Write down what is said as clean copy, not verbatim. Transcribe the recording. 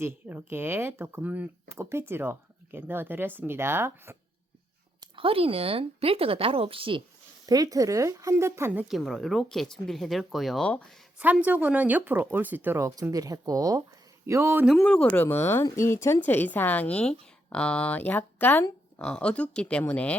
이렇게 또 금 꽃패치로 이렇게 넣어 드렸습니다. 허리는 벨트가 따로 없이 벨트를 한 듯한 느낌으로 이렇게 준비를 해 드렸고요. 삼조구는 옆으로 올 수 있도록 준비를 했고, 요 눈물고름은 이 전체 의상이 약간 어둡기 때문에.